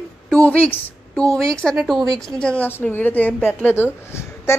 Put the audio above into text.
2 weeks, 2 weeks అంటే 2 weeks నుంచి అసలు వీడియో ఏం పెట్టలేదు.